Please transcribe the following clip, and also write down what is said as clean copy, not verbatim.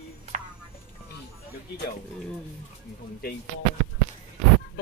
有啲就唔同地方。